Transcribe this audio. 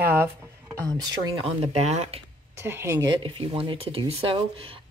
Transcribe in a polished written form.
Have string on the back to hang it if you wanted to do so.